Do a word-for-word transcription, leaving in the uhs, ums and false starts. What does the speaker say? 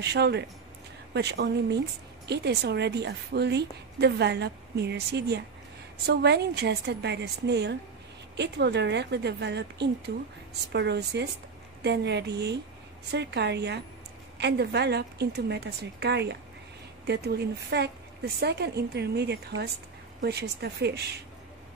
Shoulder, which only means it is already a fully developed miracidia. So when ingested by the snail, it will directly develop into sporocyst, then rediae, cercaria, and develop into metacercaria that will infect the second intermediate host, which is the fish.